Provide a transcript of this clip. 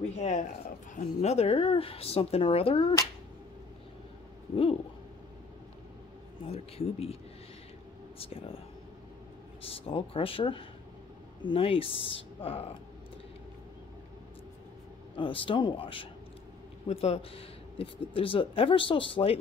We have another something or other. Ooh, another Kubey. It's got a skull crusher. Nice stonewash with a, there's a ever so slight